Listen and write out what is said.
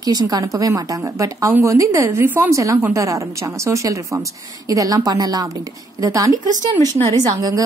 எஜுகேஷனுக்கு அனுப்பவே மாட்டாங்க. பட் அவங்க வந்து இந்த ரிஃபார்ம்ஸ் எல்லாம் கொண்டு வர ஆரம்பிச்சாங்க, சோஷியல் ரிஃபார்ம்ஸ் இதெல்லாம் பண்ணலாம் அப்படின்ட்டு. இதை தாண்டி கிறிஸ்டியன் மிஷினரிஸ் அங்கங்க.